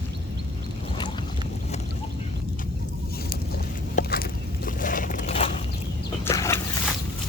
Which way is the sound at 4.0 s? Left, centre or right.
Left.